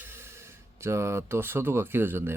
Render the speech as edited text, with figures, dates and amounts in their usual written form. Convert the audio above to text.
자, 또 서두가 길어졌네요.